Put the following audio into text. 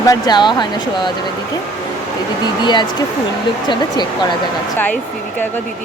এবার যাওয়া হয় না শোভাবাজারের দিকে। এই যে দিদি আজকে ফুল লুক, চলো চেক করা যাক। গাইস দিদিকে একবার, দিদি।